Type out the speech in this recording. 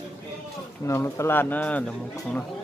No lub tab laj na, lawv muag khoom no.